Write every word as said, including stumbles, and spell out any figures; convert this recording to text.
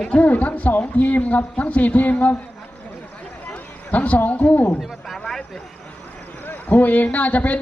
คู่ทั้งสองทีมครับทั้งสี่ทีมครับ ทั้งสองคู่ คู่เอกน่าจะเป็น